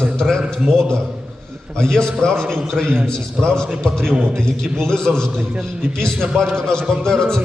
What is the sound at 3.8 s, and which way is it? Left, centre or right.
A man's voice, centre.